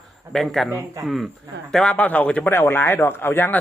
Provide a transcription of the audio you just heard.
แบ่งกัน แบ่งกันนะคะ แต่ว่าเบ้าเท่าก็จะไม่ได้เอาหลายดอกเอาอย่างละ